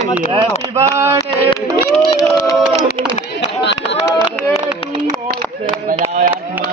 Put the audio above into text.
Happy birthday to you. Happy birthday to all. बजाओ यार।